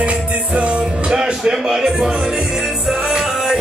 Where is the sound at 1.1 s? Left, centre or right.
Centre.